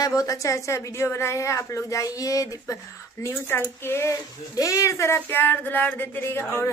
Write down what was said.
बहुत अच्छा अच्छा वीडियो बनाए हैं, आप लोग जाइए न्यू साल के ढेर सारा प्यार दुलार देते रहिएगा। और।